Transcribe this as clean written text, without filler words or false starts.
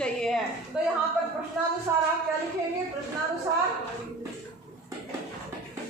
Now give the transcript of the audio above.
चाहिए है। तो यहाँ पर प्रश्नानुसार आप क्या लिखेंगे, प्रश्नानुसार।